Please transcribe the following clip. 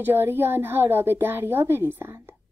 تجاری آن‌ها را به دریا بریزند.